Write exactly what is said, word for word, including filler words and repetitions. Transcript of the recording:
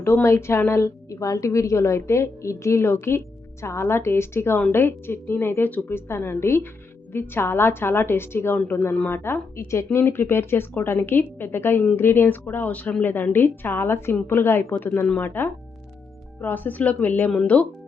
To my channel. ఇవాళ వీడియోలో అయితే ఇడ్లీలోకి చాలా టేస్టీగా ఉండే చట్నీని అయితే చూపిస్తానండి. ఇది చాలా చాలా టేస్టీగా ఉంటుందన్నమాట. ఈ చట్నీని ప్రిపేర్ చేసుకోవడానికి పెద్దగా ఇంగ్రీడియంట్స్ కూడా అవసరం లేదండి, చాలా సింపుల్గా అయిపోతుందన్నమాట. ప్రాసెస్లోకి వెళ్ళే ముందు